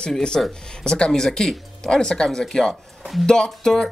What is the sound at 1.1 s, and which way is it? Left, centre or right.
Speech, centre.